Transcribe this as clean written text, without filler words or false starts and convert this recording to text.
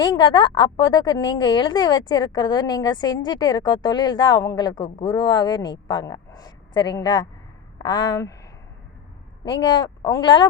நீங்கள் தான் அப்போதைக்கு நீங்கள் எழுதி வச்சிருக்கிறது, நீங்கள் செஞ்சுட்டு இருக்க தொழில் தான் அவங்களுக்கு குருவாகவே நிற்பாங்க. சரிங்களா? நீங்கள் உங்களால்.